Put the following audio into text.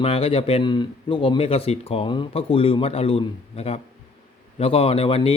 มาก็จะเป็นลูกอมเมฆสิทธิ์ของพระครูลืมวัดอรุณนะครับ แล้วก็ในวันนี้